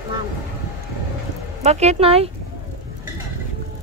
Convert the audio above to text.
Bakit, Nay?